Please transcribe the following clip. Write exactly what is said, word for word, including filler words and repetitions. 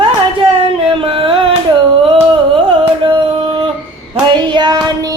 ભજનમાં ડોલો. હૈયાની.